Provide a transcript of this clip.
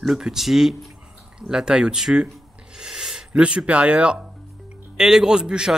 Le petit, la taille au-dessus, le supérieur et les grosses bûchasses.